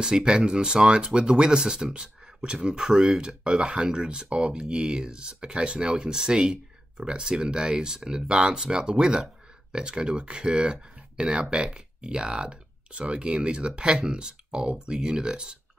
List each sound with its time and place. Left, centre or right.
0.0 s speech: centre